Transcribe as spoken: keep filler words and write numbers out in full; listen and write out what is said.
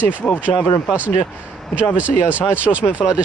For both driver and passenger. The driver seat has high trussment for.